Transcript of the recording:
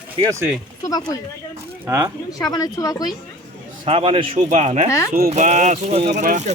ঠিক আছে। সোবা কই? হ্যাঁ, সাবানের ছোবা কই? সাবানের শোভা না? হ্যাঁ? শোভা শোভা।